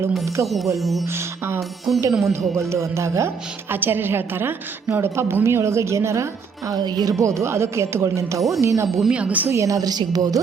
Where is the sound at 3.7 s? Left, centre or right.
Right.